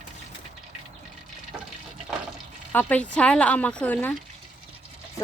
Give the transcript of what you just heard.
เอาไปใช้แล้วเอามาคืนนะ